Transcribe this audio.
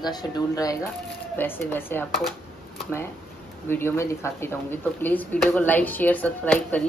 का शेड्यूल रहेगा वैसे वैसे आपको मैं वीडियो में दिखाती रहूँगी। तो प्लीज़ वीडियो को like share subscribe करिए।